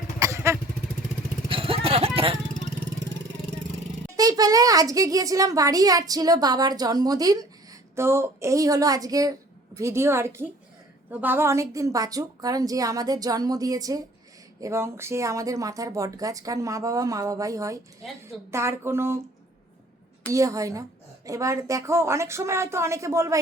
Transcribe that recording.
দেখতেই পেলে আজকে গিয়েছিলাম বাড়ি, আর ছিল বাবার জন্মদিন। তো এই হলো আজকের ভিডিও আর কি। তো বাবা অনেক দিন বাঁচুক, কারণ যে আমাদের জন্ম দিয়েছে এবং সে আমাদের মাথার বটগাছ, কারণ মা বাবা মা বাবাই হয়, তার কোনো ইয়ে হয় না। এবার দেখো অনেক সময় হয়তো অনেকে বলবে।